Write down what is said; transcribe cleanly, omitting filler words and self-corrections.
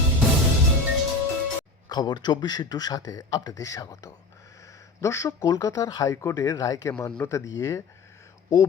খবর 24x7-এ আপনাদের স্বাগত। দর্শক, কলকাতার হাইকোর্টের রায়কে মান্যতা দিয়ে ও।